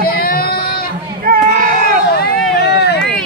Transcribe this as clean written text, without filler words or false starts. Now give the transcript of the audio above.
Yeah.